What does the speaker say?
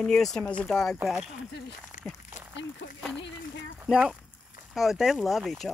And used him as a dog bed. Oh, did he? And he didn't care? No. Oh, they love each other.